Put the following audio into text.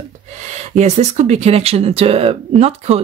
Yes, this could be connection to, not could.